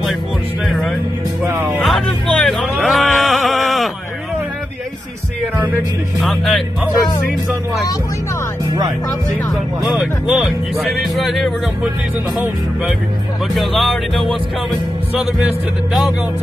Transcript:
Play Florida State, right? Well, I'm just playing. We don't have the ACC in our mix this year. Hey, so it seems unlikely. Probably not. Right. seems Probably not. Unlikely. Look, you see these right here? We're going to put these in the holster, baby, because I already know what's coming. Southern Miss to the doggone